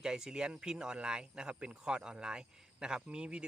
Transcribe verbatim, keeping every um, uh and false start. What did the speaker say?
ใจสิเรียนพิณออนไลน์นะครับเป็นคอร์สออนไลน์นะครับมีวิดี